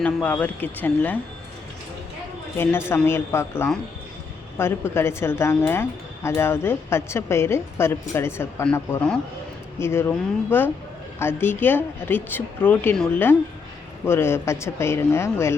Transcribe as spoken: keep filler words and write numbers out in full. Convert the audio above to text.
நம்ம அவர் கிச்சனில் என்ன சமையல் பார்க்கலாம். பருப்பு கடைசல் தாங்க. அதாவது பச்சை பயிறு பருப்பு கடைசல் பண்ண போகிறோம். இது ரொம்ப அதிக ரிச் புரோட்டீன் உள்ள ஒரு பச்சை பயிருங்க. உங்கள் எல்லா.